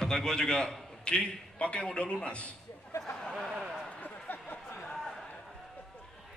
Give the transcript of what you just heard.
Kata gue juga, Ki, pakai yang udah lunas.